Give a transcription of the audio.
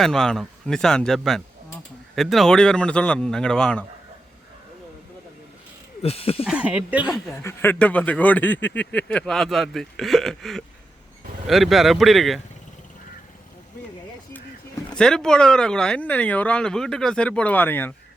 வாகனம் Nissan Japan. எத்தனை கோடி வரும்னு சொல்லலாம் எங்களோட வாகனம்? 8 10. 8-10 கோடி. ராசாத்தி ஏறி பேர் எப்படி இருக்கு? செருப்போட வரக்கூடாது. என்ன நீங்கள் ஒரு ஆள் வீட்டுக்குள்ள செருப்போட வாரீங்க?